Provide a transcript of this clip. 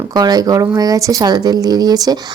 কড়াই গরম হয়ে গেছে, সাদা তেল দিয়ে দিয়েছে।